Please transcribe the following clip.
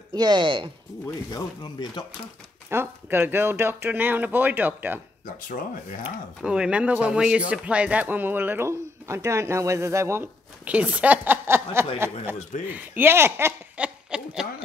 Yeah. Oh, there you go. You want to be a doctor? Oh, got a girl doctor now and a boy doctor. That's right, we have. Oh, remember when we used to play that when we were little? I don't know whether they want kids. I played it when I was big. Yeah. Oh,